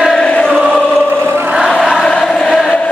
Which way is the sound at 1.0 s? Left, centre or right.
Right.